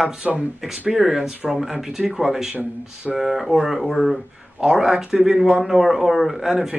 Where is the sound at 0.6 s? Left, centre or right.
Centre.